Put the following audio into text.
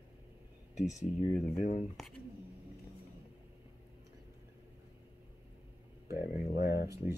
DC Year of the Villain. Batman Who Laughs, Legion.